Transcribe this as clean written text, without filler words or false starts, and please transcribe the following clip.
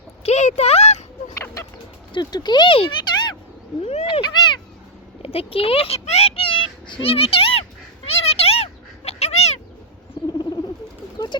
কে এটা? টুকটুকি? এটা কে?